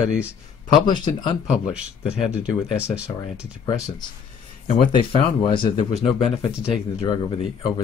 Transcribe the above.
Studies, published and unpublished, that had to do with SSRI antidepressants. And what they found was that there was no benefit to taking the drug over